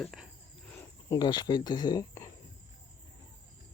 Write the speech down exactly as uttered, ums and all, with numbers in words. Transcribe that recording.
ঘাস খাইতেছে।